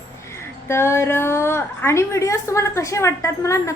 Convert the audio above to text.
तर आणि व्हिडिओज तुम्हाला कसे वाटतात मला.